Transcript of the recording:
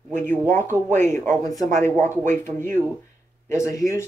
When you walk away, or when somebody walk away from you, there's a huge